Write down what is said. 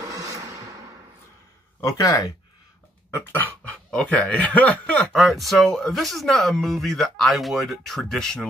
Okay. Okay. All right, so this is not a movie that I would traditionally